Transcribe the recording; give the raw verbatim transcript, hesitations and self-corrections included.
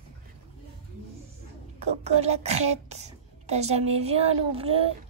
Coco la crête, t'as jamais vu un loup bleu?